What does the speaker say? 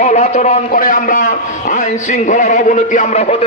আচরণ করে আমরা আইন শৃঙ্খলার অবনতি আমরা হতে।